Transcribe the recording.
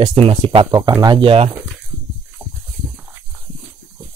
Estimasi patokan aja.